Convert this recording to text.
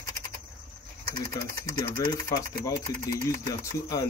As you can see, they are very fast about it. They use their two hands.